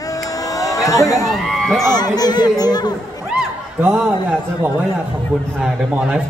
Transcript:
ไม่ออกไม่ออกไม่ออกไม่ดี ก็อยากจะบอกว่าอยากขอบคุณทาง The Mall Life.